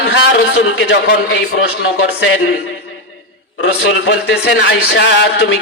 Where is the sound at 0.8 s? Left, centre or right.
Left.